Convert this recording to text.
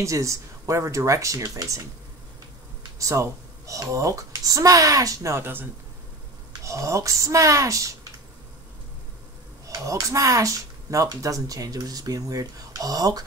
Changes whatever direction you're facing. So, Hulk smash! No, it doesn't. Hulk smash! Hulk smash! Nope, it doesn't change. It was just being weird. Hulk.